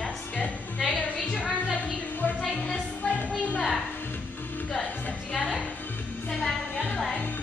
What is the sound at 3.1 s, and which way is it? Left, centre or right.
Music, left.